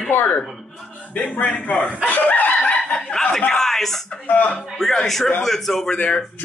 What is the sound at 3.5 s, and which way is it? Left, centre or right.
A man's voice, centre.